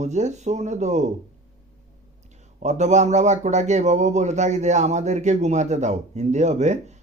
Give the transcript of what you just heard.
মুঝে সোনে দো। অথবা আমরা বাক্যটাকে এভাবে বলে থাকি যে আমাদেরকে ঘুমাতে দাও। হিন্দি হবে।